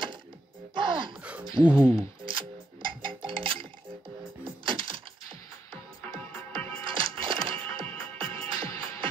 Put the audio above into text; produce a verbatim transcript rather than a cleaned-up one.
Uhu.